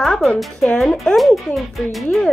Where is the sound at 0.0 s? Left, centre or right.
Centre.